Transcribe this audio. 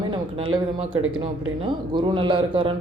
நமக்கு நல்ல விதமாக கிடைக்கணும் அப்படின்னா குரு நல்லா இருக்காரான்னு.